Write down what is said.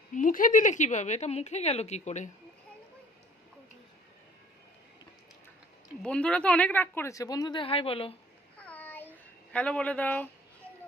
মুখে দিলে কিভাবে? এটা মুখে গেল কি করে? বন্ধুরা তো অনেক রাগ করেছে। বন্ধুদের হাই বলো, হ্যালো বলে দাও।